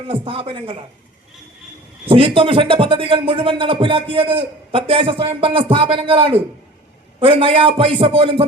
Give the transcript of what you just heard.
സ്ഥാപനങ്ങളാണ്. ശുചിത്വ മിഷന്റെ പദ്ധതികൾ മുഴുവൻ നടപ്പിലാക്കിയത് തദ്ദേശ സ്വയംഭരണ സ്ഥാപനങ്ങളാണ്. ഒരു നയാ പൈസ പോലും.